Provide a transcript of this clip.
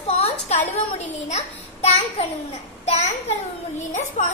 Sponge கழுவ முடியலனா tank கழுவுங்க. Tank கழுவ முடியலனா ஸ்பாஞ்ச்.